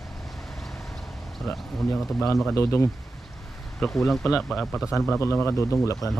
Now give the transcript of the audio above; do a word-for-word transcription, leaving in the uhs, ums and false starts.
Wala, unya ang katubangan mga kadudong. Pero kulang pala, patasan pa nato lang mga kadudong, wala pa.